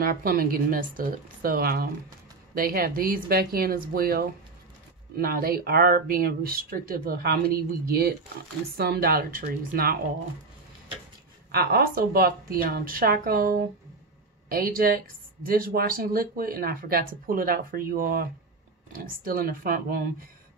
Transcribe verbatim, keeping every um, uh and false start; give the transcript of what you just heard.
Our plumbing getting messed up. So um, they have these back in as well. Now they are being restrictive of how many we get in some Dollar Trees, not all. I also bought the um, Choco Ajax dishwashing liquid, and I forgot to pull it out for you all. It's still in the front room.